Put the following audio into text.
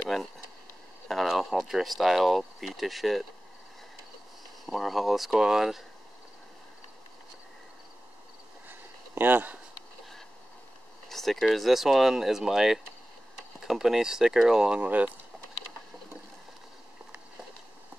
I don't know, all drift style, beat to shit. More Holosquad. Yeah. Stickers. This one is my company sticker along with